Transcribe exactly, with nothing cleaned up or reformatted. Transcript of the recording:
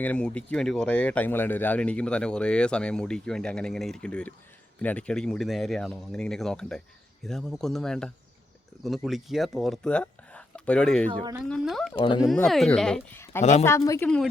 ഇങ്ങനെ മുടിക്ക് വേണ്ടി കുറേ ടൈം കളയേണ്ടി വരും. രാവിലെ എണീക്കുമ്പോൾ തന്നെ കുറേ സമയം മുടിക്ക് വേണ്ടി അങ്ങനെ ഇങ്ങനെ ഇരിക്കേണ്ടി വരും. പിന്നെ ഇടയ്ക്കിടയ്ക്ക് മുടി നേരെയാണോ അങ്ങനെ ഇങ്ങനെയൊക്കെ നോക്കണ്ടേ. ഇതാകുമ്പോൾ നമുക്കൊന്നും വേണ്ട, ഒന്ന് കുളിക്കുക, തോർത്തുക, പരിപാടി കഴിഞ്ഞു. ഉണങ്ങുന്നു. ഉണങ്ങുന്നു, അത്രയേ ഉള്ളൂ. അതാകുമ്പോൾ സംഭവിക്കും. മുടി.